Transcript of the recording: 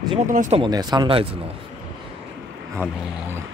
地元の人もね、サンライズの、